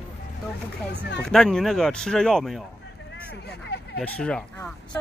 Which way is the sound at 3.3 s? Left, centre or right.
Left.